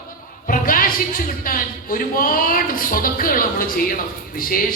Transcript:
പ്രകാശിച്ചു കിട്ടാൻ ഒരുപാട് സ്വതക്കുകൾ നമ്മൾ ചെയ്യണം. വിശേഷ.